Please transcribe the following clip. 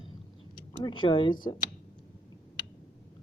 Включається.